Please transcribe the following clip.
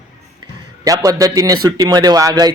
या पद्धतीने सुट्टीमध्ये वागायचं.